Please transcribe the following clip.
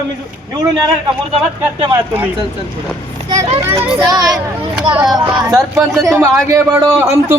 मी निवडून येणार का मुर्दाबाद करते मला तुम्ही. चल चल पुढे. सरपंच, तुम आगे बढ़ो, हम तुम.